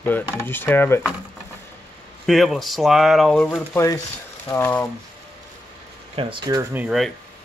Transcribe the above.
But to just have it be able to slide all over the place, kind of scares me, right?